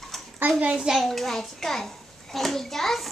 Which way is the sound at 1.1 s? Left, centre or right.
Centre.